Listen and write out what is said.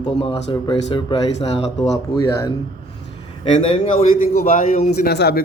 Po mga surprise surprise, nakakatuwa po yan. And ayun nga, ulitin ko ba yung sinasabi.